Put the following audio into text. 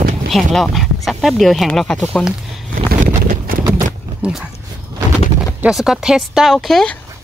แห้งแล้ว สักแป๊บเดียวแห้งแล้วค่ะทุกคน นี่ค่ะ Jag ska testa, okej?